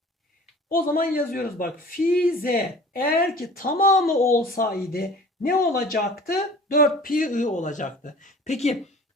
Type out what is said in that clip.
O zaman yazıyoruz bak. Fi z eğer ki tamamı olsaydı ne olacaktı? 4 pi i olacaktı. Peki.